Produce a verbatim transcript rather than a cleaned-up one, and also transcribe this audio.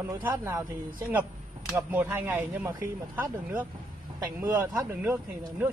Lối thoát nào thì sẽ ngập ngập một hai ngày, nhưng mà khi mà thoát được nước, tạnh mưa thoát được nước thì là nước.